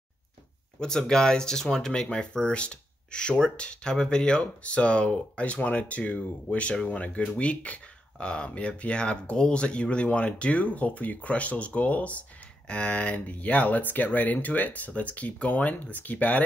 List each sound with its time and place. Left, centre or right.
0.7 s speech: centre; by 16.4 s left